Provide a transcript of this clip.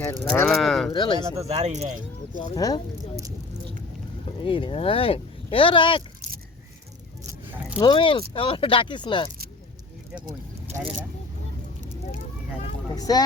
হ্যাঁ। তো জারি নাই। হ্যাঁ, এই রে, এ রাখ মুমিন, আমার ডাকিস না। দেখছেন?